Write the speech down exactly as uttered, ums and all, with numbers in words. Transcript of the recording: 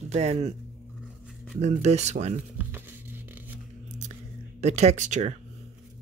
than, than this one. The texture.